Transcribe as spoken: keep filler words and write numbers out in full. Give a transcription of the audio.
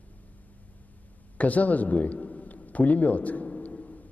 Казалось бы, пулемет.